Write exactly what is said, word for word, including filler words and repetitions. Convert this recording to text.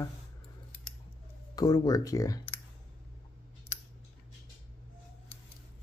Go to work here.